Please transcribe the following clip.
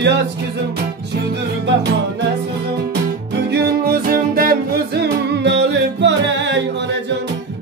Yoz kuzim, shudur bahona so'zim. Bugun o'zimdan o'zim olib boray, onajon.